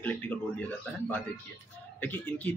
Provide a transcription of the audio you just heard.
Electrical बोल दिया जाता है, बात एक ही है। लेकिन इनकी।